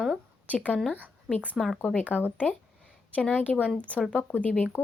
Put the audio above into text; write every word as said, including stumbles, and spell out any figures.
ಚಿಕನ್ನ mix ಮಾಡ್ಕೋಬೇಕಾಗುತ್ತೆ. ಚೆನ್ನಾಗಿ ಒಂದು ಸ್ವಲ್ಪ ಕುದಿಬೇಕು.